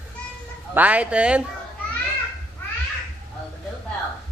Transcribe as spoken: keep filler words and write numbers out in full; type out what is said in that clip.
Bye Tín.